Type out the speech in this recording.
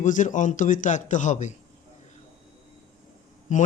ত্রিভুজের অন্তর্বৃত্ত আঁকতে হবে।